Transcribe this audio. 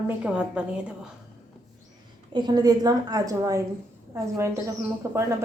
মেয়েকে ভাত বানিয়ে দেবো। এখানে দিয়ে দিলাম আজওয়াইন। আজওয়াইনটা যখন মুখে পড়ে না।